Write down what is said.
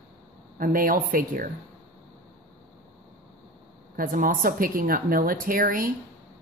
A male figure. Because I'm also picking up military.